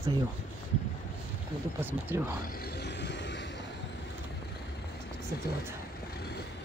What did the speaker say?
Стою. Пойду посмотрю. Тут, кстати, вот.